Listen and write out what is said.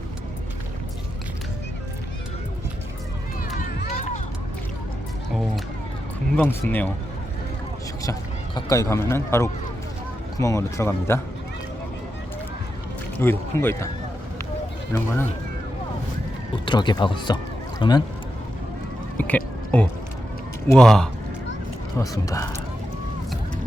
오, 금방 숨네요. 샥샥 가까이 가면은 바로 구멍으로 들어갑니다. 여기도 큰 거 있다. 이런 거는 못 들어가게 박았어. 그러면 이렇게, 오, 우와, 들어왔습니다.